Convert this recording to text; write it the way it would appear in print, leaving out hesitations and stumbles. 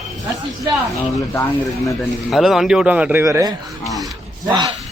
உள்ள டாங் இருக்குன்னா தண்ணி. அதில் தான் வண்டி ஓட்டுவாங்க டிரைவரு. ஆ.